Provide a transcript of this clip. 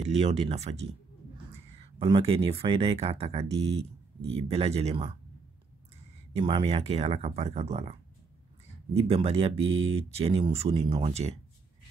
Lion de Nafaji. Balimakɛ, nin ye fayida ye k'a ta k'a di bɛɛ lajɛlen ma. Ni maa min y'a kɛ, Ala ka barika don a la. Ni bɛnbaliya bɛ cɛ ni muso ni ɲɔgɔn cɛ.